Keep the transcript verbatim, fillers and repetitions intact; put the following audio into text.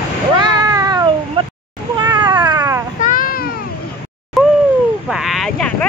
Wow, wah. Uh, banyak.